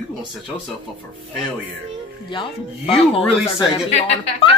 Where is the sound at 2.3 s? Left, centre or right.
Centre.